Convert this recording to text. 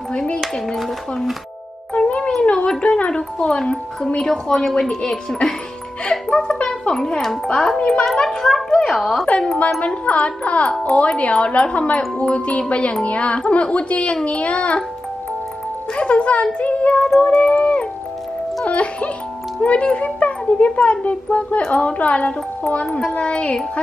เฮ้ยมีอีกอย่างหนึ่งทุกคน มันไม่มีโน้ตด้วยนะทุกคน คือมีทุกคนยกเว้นดีเอกใช่ไหม น่าจะเป็นของแถมปะมีไม้บรรทัดด้วยเหรอ เป็นไม้บรรทัดอ่ะ โอ้ยเดี๋ยว แล้วทำไมอูจีไปอย่างเงี้ยทำไมอูจีอย่างเงี้ย สงสารจีอะดูดิ เอ้ย ไม่ดีพี่แปดดิพี่แปดเด็กมากเลยอ๋อตายแล้วทุกคน อะไร